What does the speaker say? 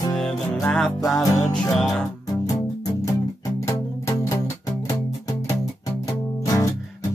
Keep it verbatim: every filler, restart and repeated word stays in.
Living life by the drop.